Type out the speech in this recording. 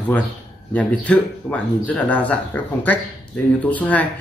Vườn, nhà biệt thự, các bạn nhìn rất là đa dạng các phong cách. Đây là yếu tố số 2.